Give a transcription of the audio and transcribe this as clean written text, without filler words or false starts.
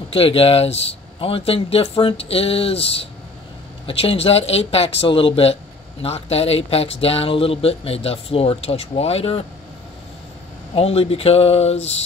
Okay guys, only thing different is I changed that apex a little bit. Knocked that apex down a little bit, made that floor a touch wider. Only because